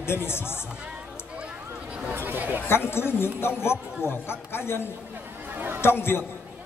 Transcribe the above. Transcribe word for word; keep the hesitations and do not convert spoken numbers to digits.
deux mille six. Căn cứ những đóng góp của các cá nhân trong việc.